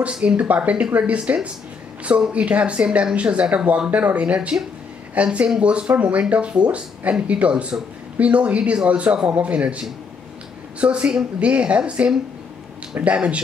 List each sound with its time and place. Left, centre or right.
0.0 s a man's voice: right